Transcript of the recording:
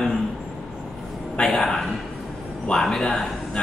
ไปกับอาหาร หวานไม่ได้นะ